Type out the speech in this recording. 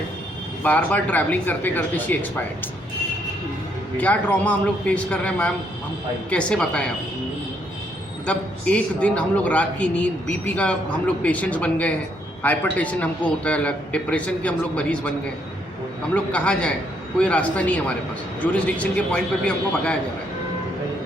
बार बार travelling करते करते she expired. क्या ट्रॉमा हम लोग फेस कर रहे हैं मैम, हम कैसे बताएं आपको? मतलब एक दिन हम लोग रात की नींद, बीपी का हम लोग पेशेंट्स बन गए हैं, हाइपरटेंशन हमको होता है अलग, डिप्रेशन के हम लोग मरीज़ बन गए हैं। हम लोग कहाँ जाएं, कोई रास्ता नहीं है हमारे पास। जुरिस्डिक्शन के पॉइंट पे भी हमको भगाया जा रहा है।